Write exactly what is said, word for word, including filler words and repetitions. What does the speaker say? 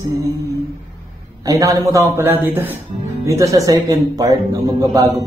Ay, nakalimutan ko pala dito, dito sa second part, no, magbabago.